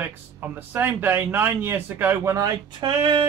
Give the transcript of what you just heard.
On the same day 9 years ago when I turned.